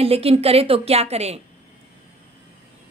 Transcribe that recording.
लेकिन करे तो क्या करें।